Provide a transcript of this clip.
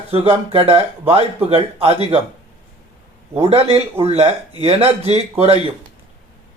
சுகம் கெட வாய்ப்புகள் அதிகம். உடலில் உள்ள எனர்ஜி குறையும்.